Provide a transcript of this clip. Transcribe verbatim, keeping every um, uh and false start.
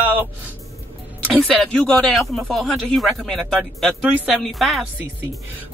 So he said if you go down from a four hundred, he recommended a thirty, a three seventy-five C C.